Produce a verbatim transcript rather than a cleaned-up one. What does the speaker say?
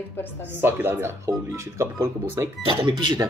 Prsta. Vsak dan, ja, holy shit, kaj pa pol, ko bo sneg? Dajte mi pišite.